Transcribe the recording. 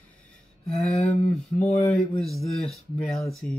More it was the reality.